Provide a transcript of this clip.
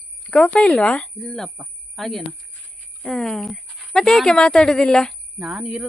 ಕೋಪ ಇಲ್ವಾ? ಇಲ್ಲಪ್ಪ, ಹಾಗೇನು. ಮತ್ತೆ ಯಾಕೆ ಮಾತಾಡುದಿಲ್ಲ? ನಾನು ಇರೋ.